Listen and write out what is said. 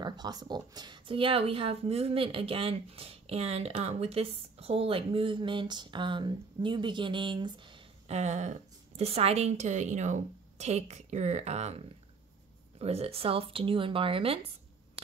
Are possible. So yeah, we have movement again, and with this whole like movement, new beginnings, deciding to, you know, take your what is it, self to new environments.